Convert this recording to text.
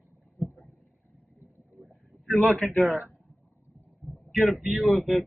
If you're looking to get a view of the